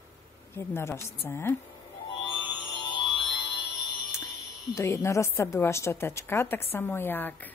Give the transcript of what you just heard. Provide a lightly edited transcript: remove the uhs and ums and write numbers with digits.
Jednorożce. Do jednorożca była szczoteczka, tak samo jak